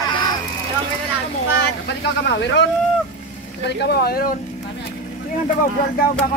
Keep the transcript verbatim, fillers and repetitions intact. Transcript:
Dapat ikaw kamawi ron. Dapat ikaw kamawi ron. Tingnan to ba, gaw gaw.